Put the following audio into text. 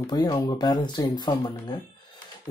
போய் அவங்க பேரண்ட்ஸ்கிட்ட இன்ஃபார்ம் பண்ணுங்கள்.